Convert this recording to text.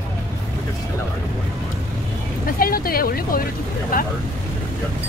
샐러드에 올리브 오일을 좀 뿌릴까?